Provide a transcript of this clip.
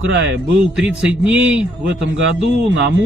Крае был 30 дней в этом году на